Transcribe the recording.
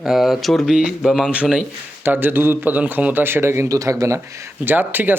চর্বি বা মাংস নেই, তার যে দুধ উৎপাদন ক্ষমতা সেটা কিন্তু থাকবে না। জাত ঠিক আছে।